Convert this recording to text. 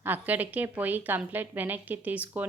అక్కడికే పోయి కంప్లైంట్ వెనక్కి తీసుకో.